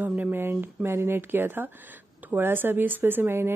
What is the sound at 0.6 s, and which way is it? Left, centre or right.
Speech, right.